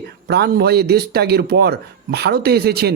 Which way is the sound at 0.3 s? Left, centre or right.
Right.